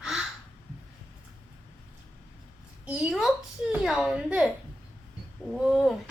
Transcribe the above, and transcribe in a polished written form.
잉어킹이 나오는데, 오.